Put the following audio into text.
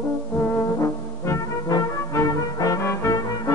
(no speech)